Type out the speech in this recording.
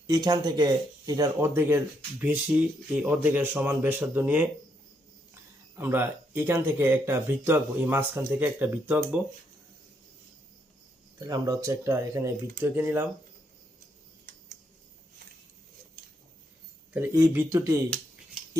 এখান থেকে এটার অর্ধেকের বেশি, এই অর্ধেকের সমান ব্যাসার্ধ নিয়ে আমরা এখান থেকে একটা বৃত্ত আঁকবো, এই মাঝখান থেকে একটা বৃত্ত আঁকবো। তাহলে আমরা হচ্ছে একটা এখানে বৃত্ত এঁকে নিলাম। তাহলে এই বৃত্তটি